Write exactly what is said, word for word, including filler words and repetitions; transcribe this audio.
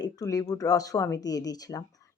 একটু লেবুর রসও আমি দিয়ে দিয়েছিলাম।